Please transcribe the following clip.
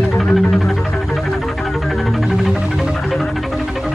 (no speech)